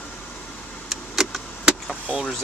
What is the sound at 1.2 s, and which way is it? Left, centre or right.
Vehicle, centre.